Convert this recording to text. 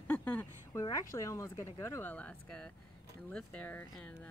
We were actually almost going to go to Alaska and live there, and